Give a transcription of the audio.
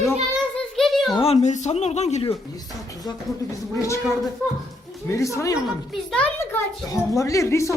Yok. İçeriden ses geliyor. Aa, Melisa'nın oradan geliyor. Melisa tuzak kurdu, bizi buraya çıkardı. Melisa'nın yanına mı? Bizden mi kaçtı? Ya, olabilir Nisa.